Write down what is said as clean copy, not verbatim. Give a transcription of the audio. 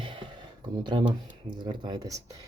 Кому треба, звертайтесь.